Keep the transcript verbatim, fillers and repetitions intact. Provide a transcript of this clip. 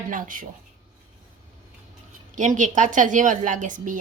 નાખશું, કેમ કે કાચા જેવા જ લાગે છે બિયા.